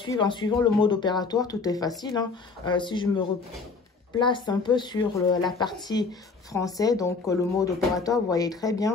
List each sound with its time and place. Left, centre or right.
0.0 s speech: centre